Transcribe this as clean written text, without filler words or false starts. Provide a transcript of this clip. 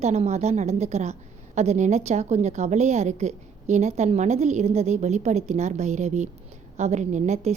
தனமாக தான் நடந்துக்கிறா. அதை நினைச்சா கொஞ்சம் கவலையா இருக்கு என தன் மனதில் இருந்ததை வெளிப்படுத்தினார் பைரவி. அவரின் எண்ணத்தை.